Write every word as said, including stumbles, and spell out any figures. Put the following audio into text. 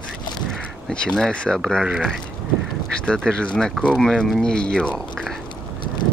Начинаю соображать, что это же знакомая мне елка.